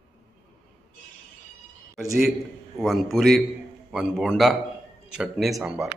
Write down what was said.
ಬಜ್ಜಿ, ಒಂದು ಪೂರಿ, ಒಂದು ಬೋಂಡ, ಚಟ್ನಿ, ಸಾಂಬಾರು.